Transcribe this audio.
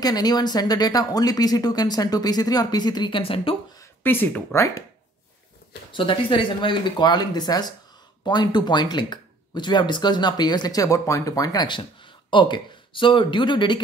Can anyone send the data? Only PC2 can send to PC3 or PC3 can send to PC2, right? So that is the reason why we'll be calling this as point-to-point link, which we have discussed in our previous lecture about point-to-point connection. Okay, so due to